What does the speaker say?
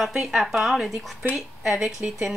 Râper à part, le découper avec les